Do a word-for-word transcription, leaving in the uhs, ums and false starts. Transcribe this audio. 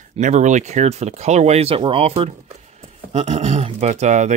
Never really cared for the colorways that were offered, but uh, they.